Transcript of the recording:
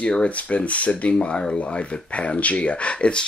Year it's been Sidney Myer live at Pangea. It's